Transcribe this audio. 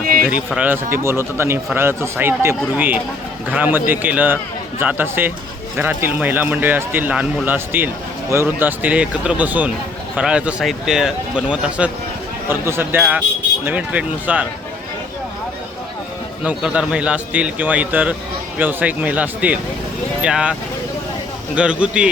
घरी फराळासाठी बोलवतात आणि फराळाचं साहित्य पूर्वी घरामध्ये केलं जात असे. घरातील महिला मंडळी असतील, लहान मुलं असतील, वयोवृद्ध असतील, हे एकत्र बसून फराळाचं साहित्य बनवत असत. परंतु सध्या नवीन ट्रेंडनुसार नोकरदार महिला असतील किंवा इतर व्यावसायिक महिला असतील, त्या घरगुती.